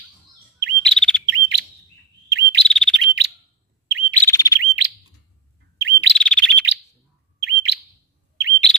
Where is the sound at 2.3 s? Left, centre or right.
Right.